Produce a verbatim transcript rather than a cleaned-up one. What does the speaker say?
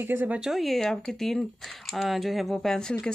तरीके से बच्चों ये आपके तीन जो है वो पेंसिल के।